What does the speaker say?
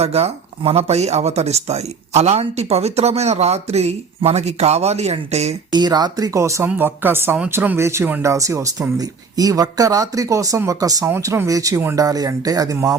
మనపై అవతరిస్తాయి. అలాంటి పవిత్రమైన రాత్రి మనకి కావాలి అంటే ఈ రాత్రి కోసం ఒక్క సంవత్సరం వేచి ఉండాల్సి వస్తుంది. ఈ ఒక్క రాత్రి కోసం ఒక సంవత్సరం వేచి ఉండాలి అంటే అది.